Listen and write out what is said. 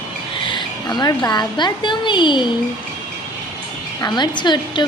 আমার বাবা তুমি, আমার ছোট্ট।